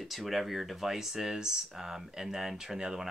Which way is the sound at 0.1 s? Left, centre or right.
Centre.